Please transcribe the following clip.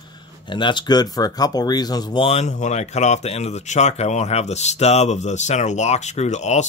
And that's good for a couple reasons. One, when I cut off the end of the chuck, I won't have the stub of the center lock screw to also